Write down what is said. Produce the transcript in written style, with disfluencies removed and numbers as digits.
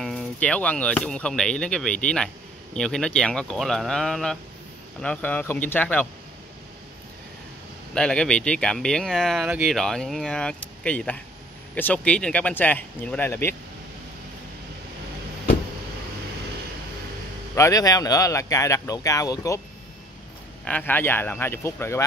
Chéo qua người chứ cũng không để ý đến cái vị trí này. Nhiều khi nó chèn qua cổ là nó không chính xác đâu. Đây là cái vị trí cảm biến, nó ghi rõ những cái gì ta, cái số ký trên các bánh xe, nhìn vào đây là biết. Rồi tiếp theo nữa là cài đặt độ cao của cốp. Khá dài, làm 20 phút rồi các bác.